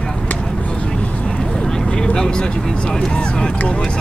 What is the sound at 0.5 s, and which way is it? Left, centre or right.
Vehicle, left.